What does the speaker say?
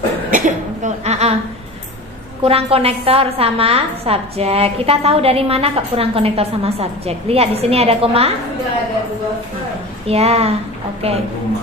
Kurang konektor sama subjek. Kita tahu dari mana kok kurang konektor sama subjek? Lihat di sini ada koma. Ya, oke.